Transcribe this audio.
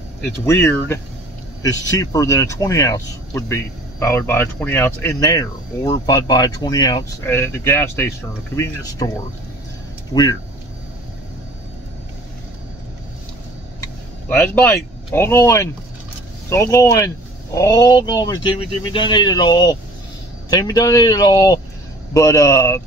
It's weird. It's cheaper than a 20 ounce would be if I would buy a 20 ounce in there, or if I'd buy a 20 ounce at a gas station or a convenience store. It's weird. Last bite. All going. It's all going. All going, Miss Timmy. Timmy done ate it all. Timmy done ate it all. But